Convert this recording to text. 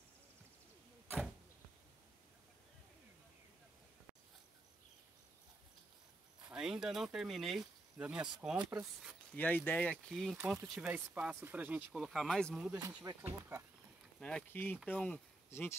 Ainda não terminei das minhas compras e a ideia aqui, enquanto tiver espaço pra gente colocar mais muda, a gente vai colocar, né? Aqui então a gente